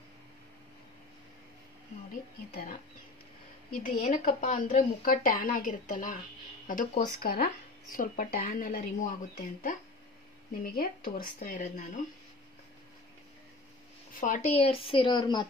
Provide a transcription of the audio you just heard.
ನೋಡಿ ಈ ಥರ. ಇದು ಏನಕ್ಕಪ್ಪ ಅಂದರೆ ಮುಖ ಟ್ಯಾನ್ ಆಗಿರುತ್ತಲ್ಲ, ಅದಕ್ಕೋಸ್ಕರ ಸ್ವಲ್ಪ ಟ್ಯಾನ್ ಎಲ್ಲ ರಿಮೂವ್ ಆಗುತ್ತೆ ಅಂತ ನಿಮಗೆ ತೋರಿಸ್ತಾ ಇರೋದು ನಾನು. 40 ಇಯರ್ಸ್ ಇರೋರು ಮಾತ್ರ.